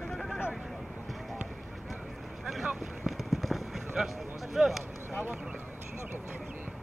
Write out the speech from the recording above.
Yes.